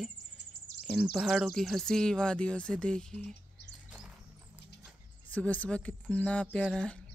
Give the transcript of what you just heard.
इन पहाड़ों की हसी वादियों से देखिए सुबह सुबह कितना प्यारा है।